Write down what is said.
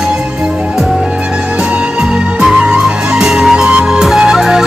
(no speech)